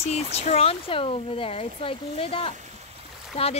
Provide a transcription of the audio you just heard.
See Toronto over there. It's like lit up. That